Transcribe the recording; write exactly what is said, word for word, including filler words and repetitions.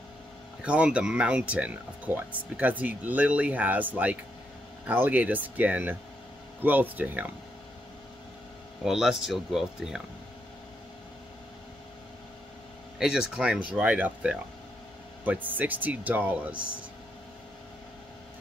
I call him the mountain of quartz because he literally has like alligator skin growth to him, or celestial growth to him. It just climbs right up there. But sixty dollars.